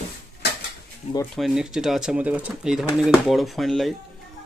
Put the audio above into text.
বর্তমানে নেক্সট যেটা আছে আমাদের কাছে, এই ধরনের কিন্তু বড় পয়েন্ট লাইট।